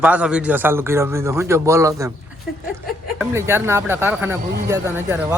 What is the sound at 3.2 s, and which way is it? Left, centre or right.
A man's voice, centre.